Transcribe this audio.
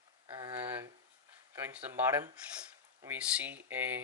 Going to the bottom, we see a